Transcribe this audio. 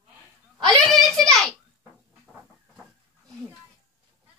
Og lytter det til dag!